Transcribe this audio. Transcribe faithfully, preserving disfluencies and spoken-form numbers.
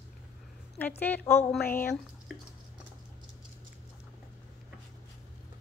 That's it, old man.